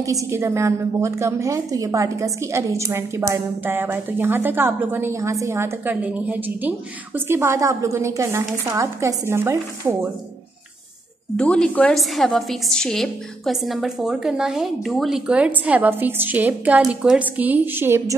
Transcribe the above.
किसी के दरमियान में बहुत कम है। तो ये पार्टिकल्स की अरेंजमेंट के बारे में बताया हुआ है। तो यहाँ तक आप लोगों ने यहाँ से यहाँ तक कर लेनी है रीडिंग। उसके बाद आप लोगों ने करना है साथ question number 4, do liquids have a fixed shape. Question number 4 करना है, do liquids have a fixed shape, क्या लिक्विड्स की शेप जो